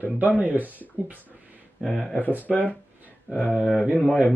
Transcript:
Даний ось UPS FSP, він має.